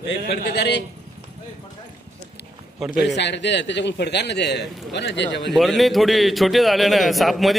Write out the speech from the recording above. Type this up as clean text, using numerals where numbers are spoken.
फडके द्या रे. फडके. सागर, त्याच्याकडून फडका ना ते कोणाच्या याच्यामध्ये? बरणी थोडी छोटी झाले ना सापमध्ये.